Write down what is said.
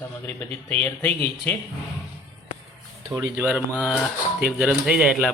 સામગ્રી બધી તૈયાર થઈ ગઈ છે. થોડી જ વારમાં તેલ ગરમ થઈ જાય એટલે.